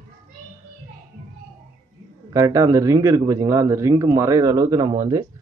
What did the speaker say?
கரெக்டாக அந்த ரிங் இருக்குது பார்த்தீங்களா, அந்த ரிங்கு மறையிற அளவுக்கு நம்ம வந்து